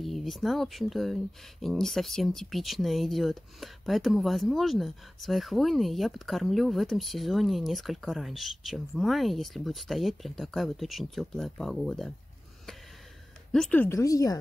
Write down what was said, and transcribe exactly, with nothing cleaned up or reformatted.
Весна, в общем-то, не совсем типичная идет. Поэтому, возможно, свои хвойные я подкормлю в этом сезоне несколько раньше, чем в мае, если будет стоять прям такая вот очень теплая погода. Ну что ж, друзья,